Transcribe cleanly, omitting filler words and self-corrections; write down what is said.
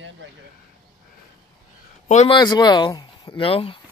Well, we might as well. No?